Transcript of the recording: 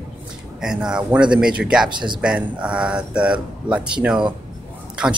And one of the major gaps has been the Latino.